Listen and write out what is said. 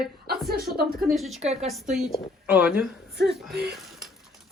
А це що там, книжечка якась стоїть? Аня. Це.